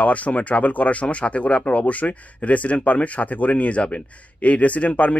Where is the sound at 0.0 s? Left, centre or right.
Left.